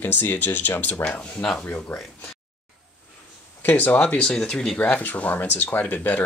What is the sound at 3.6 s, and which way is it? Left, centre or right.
Speech, left.